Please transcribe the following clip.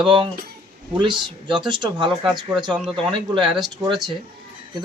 এবং পুলিশ যথেষ্ট ভালো কাজ করেছে, অন্তত অনেকগুলো অ্যারেস্ট করেছে। কিন্তু।